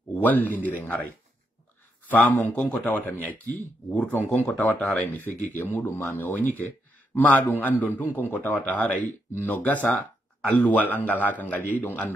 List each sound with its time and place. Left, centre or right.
0.2 s a man's voice: left
2.0 s a man's voice: left